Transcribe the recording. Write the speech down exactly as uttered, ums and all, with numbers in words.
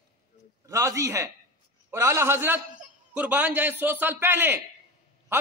राजी है। और आला हजरत कुर्बान जाए सौ साल पहले।